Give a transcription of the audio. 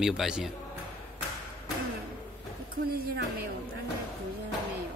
没有白线。嗯，空气器上没有，但是主线上面有。